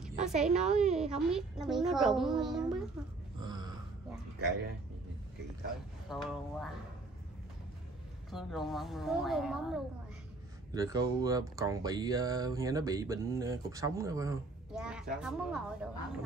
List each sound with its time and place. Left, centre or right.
0.1 s a sound: right
0.6 s a woman's voice: centre
3.3 s a sound: centre
6.0 s a woman's voice: centre
8.3 s a woman's voice: centre
10.7 s speech: centre